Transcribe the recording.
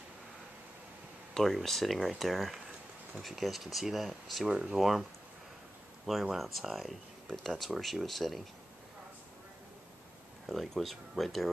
Lori was sitting right there. I don't know if you guys can see that. See where it was warm? Lori went outside, but that's where she was sitting. Her leg was right there.